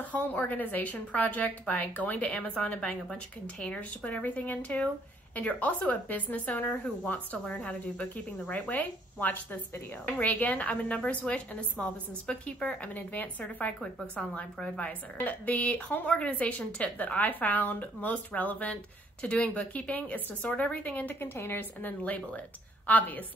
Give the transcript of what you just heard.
Home organization project by going to Amazon and buying a bunch of containers to put everything into, and you're also a business owner who wants to learn how to do bookkeeping the right way, watch this video. I'm Raigan. I'm a numbers witch and a small business bookkeeper. I'm an advanced certified QuickBooks Online Pro Advisor. And the home organization tip that I found most relevant to doing bookkeeping is to sort everything into containers and then label it, obviously.